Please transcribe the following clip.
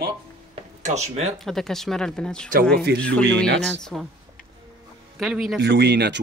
كاشمير. هذا كاشمير البنات، حتى هو فيه اللوينات. كاع اللوينات. اللوينات.